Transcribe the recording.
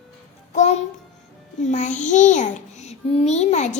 Comb my hair. मी माझे.